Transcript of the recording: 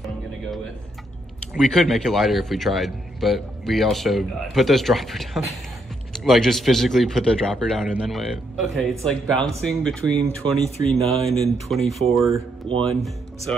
I'm gonna go with. We could make it lighter if we tried, but we also put this dropper down. Like just physically put the dropper down and then weigh it. Okay, it's like bouncing between 23.9 and 24.1. So